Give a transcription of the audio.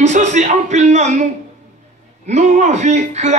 M santi anpil nan nou, nou anvi.